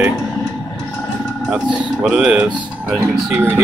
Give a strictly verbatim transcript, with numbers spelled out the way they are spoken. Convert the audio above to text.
That's what it is. As you can see right here.